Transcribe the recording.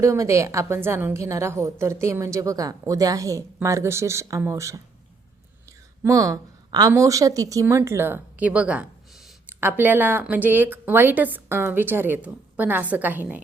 व्हिडिओमध्ये आपण जाणून घेणार आहोत तर ते म्हणजे बघा, उद्या आहे मार्गशीर्ष अमावस्या. मग अमावस्या तिथी म्हटलं की बघा आपल्याला म्हणजे एक वाईटच विचार येतो, पण असं काही नाही.